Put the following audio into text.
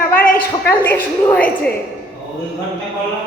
আবার এই সকাল দিয়ে শুরু হয়েছে। ওই ঘরটা করলাম।